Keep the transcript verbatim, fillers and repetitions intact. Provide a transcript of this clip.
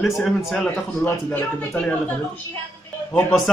ليسي ايفنز هي اللي هتاخد الوقت ده، لكن ناتاليا هي اللي خدته. هوبا.